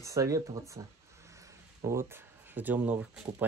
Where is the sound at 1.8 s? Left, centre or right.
Centre.